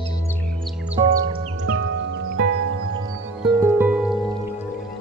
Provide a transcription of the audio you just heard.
(no speech)